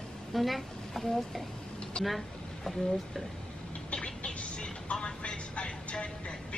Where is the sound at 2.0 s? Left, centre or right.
Centre.